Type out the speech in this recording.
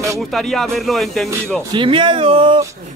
Me gustaría haberlo entendido. ¡Sin miedo!